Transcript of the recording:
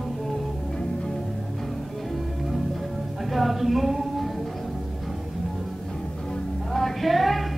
I got to move. I can't.